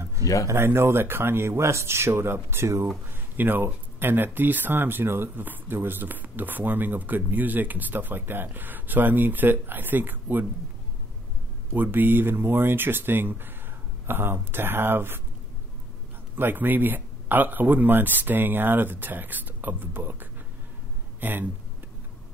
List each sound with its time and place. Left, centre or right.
0.2 s a sound: left
0.5 s speech: right
3.1 s speech: right
11.7 s speech: right
16.3 s speech: right